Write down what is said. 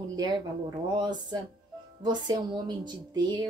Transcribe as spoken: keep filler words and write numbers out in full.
Mulher valorosa, você é um homem de Deus.